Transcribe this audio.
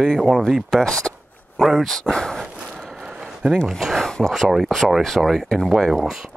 One of the best roads in England. Well, sorry, in Wales.